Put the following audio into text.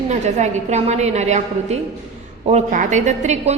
चिन्हाच्या जागी क्रमाने येणारी आकृती ओळखा. आता इथं त्रिकोण.